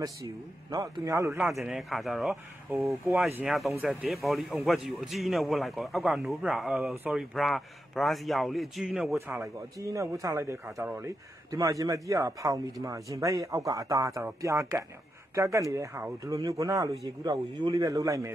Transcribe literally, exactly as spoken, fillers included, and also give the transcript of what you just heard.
မရှိဘူးနော်။သူများလိုလှကျင်တဲ့အခါကျတော့ ဟိုကိုကရင်ကသုံးဆယ့်တစ် body အုံခွက်ကြီးကိုအကြီးနဲ့ဝတ်လိုက်ကော အောက်က no bra sorry bra brassiere ကိုလေအကြီးနဲ့ဝတ်ချလိုက်ကော အကြီးနဲ့ဝတ်ချလိုက်တဲ့အခါကျတော့လေ ဒီမှာရင်ဘတ်ကြီးကဖောင်ပြီး ဒီမှာရင်ဘတ်ရဲ့အောက်ကအသားကျတော့ပြားကတ်နေ ပြားကတ်နေတဲ့ဟာကို ဒီလိုမျိုးခုနကလိုရေကူးတော့ကိုရိုးရိုးလေးပဲလှုပ်လိုက်မယ်။